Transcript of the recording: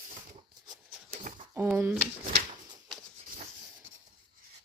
On.